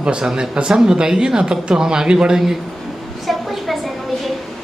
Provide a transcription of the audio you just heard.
पसंद है? पसंद बताइए ना, तब तो हम आगे बढ़ेंगे। सब कुछ पसंद है मुझे।